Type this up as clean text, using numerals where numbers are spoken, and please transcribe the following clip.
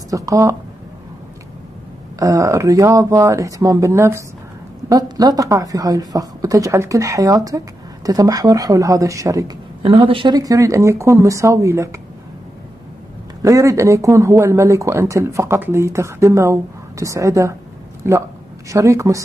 الأصدقاء، الرياضة، الاهتمام بالنفس. لا تقع في هاي الفخ وتجعل كل حياتك تتمحور حول هذا الشريك، لأن هذا الشريك يريد أن يكون مساوي لك، لا يريد أن يكون هو الملك وأنت فقط لتخدمه وتسعده، لا، شريك مساوي.